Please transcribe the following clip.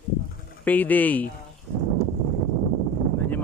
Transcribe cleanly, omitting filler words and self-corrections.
Payday.